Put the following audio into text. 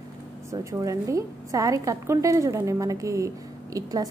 So చూడండి, శారీ కట్టుకుంటేనే చూడండి మనకి ఇట్లా.